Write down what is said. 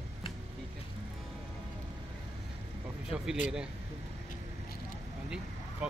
ठीक है, कॉफ़ी शॉफ़ी ले रहे हैं। हाँ जी।